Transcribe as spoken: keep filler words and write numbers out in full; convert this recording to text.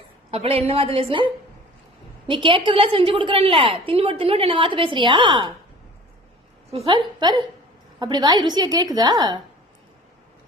அப்பெல்லாம் என்ன வார்த்தை பேசுன? நீ கேட்கறதுல செஞ்சு கொடுக்குறேன்ல, தின்னு போட்டு தின்னு போட்டு என்ன வார்த்தை பேசுறியா? பாரு பாரு, அப்படி வாய் ருசியா கேக்குதா?